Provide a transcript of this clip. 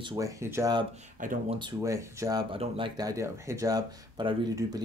To wear hijab. I don't want to wear hijab. I don't like the idea of hijab, but I really do believe.